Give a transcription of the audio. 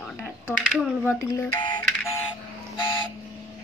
திறக்க உங்களுக்கு பார்த்தீங்களா?